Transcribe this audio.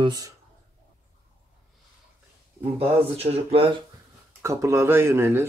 Bazı çocuklar kapılara yönelir.